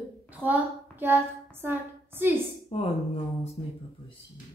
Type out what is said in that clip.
3, 4, 5, 6. Oh non, ce n'est pas possible.